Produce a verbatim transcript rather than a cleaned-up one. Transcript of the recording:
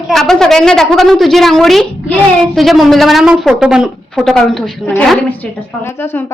आपण सगळ्यांना दाखवू का मग तुझी रांगोळी? तुझ्या मम्मीला म्हणा मग फोटो बनवू, फोटो काढून ठेवशील म्हणा. मी स्टेटस. स्वयंपाक.